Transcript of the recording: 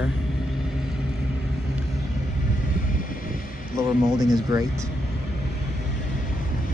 Lower molding is great.